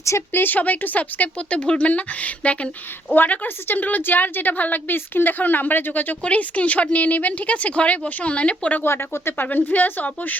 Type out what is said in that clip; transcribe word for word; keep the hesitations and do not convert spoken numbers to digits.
Please সবাই একটু subscribe করতে ভুলবেন না। দেখেন, অর্ডার করার সিস্টেমটা হলো, যার যেটা ভালো লাগবে স্ক্রিন দেখানো নাম্বারে যোগাযোগ করে স্ক্রিনশট নিয়ে নেবেন, ঠিক আছে? ঘরে বসে অনলাইনে প্রোডাক্ট অর্ডার করতে পারবেন ভিউয়ার্স। অবশ্যই।